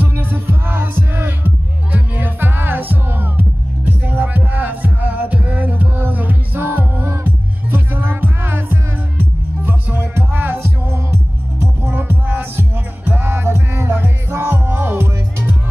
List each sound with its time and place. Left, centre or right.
0.1 s music: right
11.9 s music: right